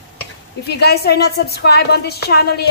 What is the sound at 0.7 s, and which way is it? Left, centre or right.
A woman's voice, left.